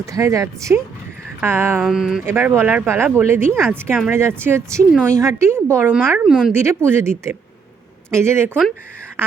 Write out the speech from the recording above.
কোথায় যাচ্ছি এবার বলার পালা, বলে দিই। আজকে আমরা যাচ্ছি হচ্ছি নৈহাটি বড়মার মন্দিরে পুজো দিতে। এই যে দেখুন।